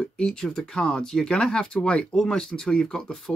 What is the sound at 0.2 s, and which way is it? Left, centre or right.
Speech, centre.